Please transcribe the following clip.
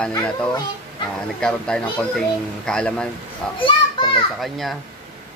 Channel na to. Nagkaroon tayo ng konting kaalaman tungkol sa kanya.